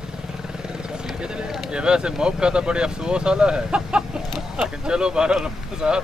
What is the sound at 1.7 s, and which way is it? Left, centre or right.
Speech, right.